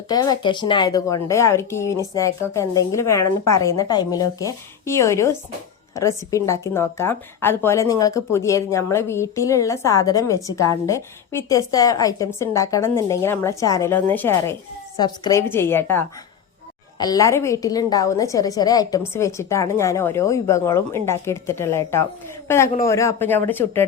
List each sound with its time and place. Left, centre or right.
0.1 s a man's voice: centre